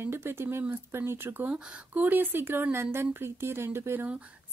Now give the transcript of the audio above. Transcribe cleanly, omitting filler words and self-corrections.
ரெண்டு பேர்த்தையுமே மிஸ் பண்ணிட்டு இருக்கோம். கூடிய சீக்கிரம் நந்தன் பிரீத்தி ரெண்டு பேரும்.